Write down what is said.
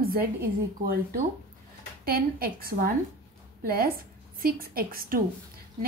Z is equal to 10x1 plus 6x2.